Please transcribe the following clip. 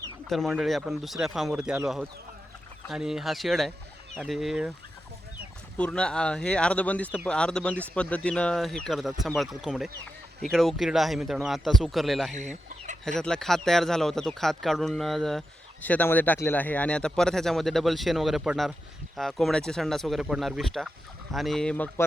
तर मंडळी, आपण दुसऱ्या फार्मवरती आलो आहोत आणि हा शेड आहे आणि पूर्ण हे अर्धबंदिस्त पद्धतीनं हे करतात, सांभाळतात कोंबडे. इकडे उकिरडा आहे मित्रांनो, आत्ताच उकरलेला आहे हे. ह्याच्यातला खात तयार झाला होता, तो खात काढून शेतामध्ये टाकलेला आहे आणि आता परत ह्याच्यामध्ये डबल शेण वगैरे पडणार, कोंबड्याचे संडास वगैरे पडणार, विष्ठा आणि मग परत.